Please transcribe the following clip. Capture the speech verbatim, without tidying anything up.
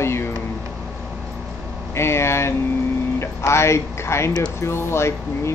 And I kind of feel like me.